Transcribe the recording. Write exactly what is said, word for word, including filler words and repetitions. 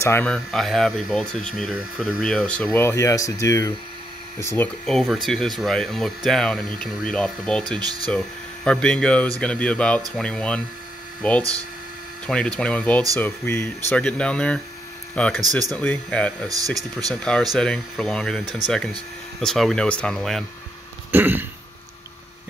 Timer, I have a voltage meter for the Rio, so all he has to do is look over to his right and look down, and he can read off the voltage. So our bingo is gonna be about twenty-one volts, twenty to twenty-one volts. So if we start getting down there, uh, consistently at a sixty percent power setting for longer than ten seconds, that's how we know it's time to land.